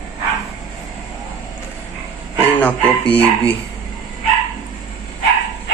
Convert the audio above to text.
Ay nako, PB.